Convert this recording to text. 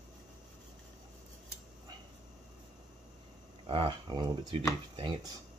Ah, I went a little bit too deep. Dang it.